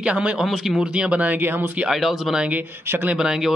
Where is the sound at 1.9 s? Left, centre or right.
Centre.